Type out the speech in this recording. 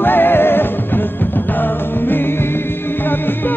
Just love me.